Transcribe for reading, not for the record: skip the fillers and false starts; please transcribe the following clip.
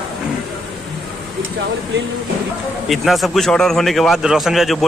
इतना सब कुछ ऑर्डर होने के बाद रोशन भैया जो।